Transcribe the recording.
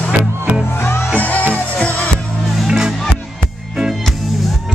Has come.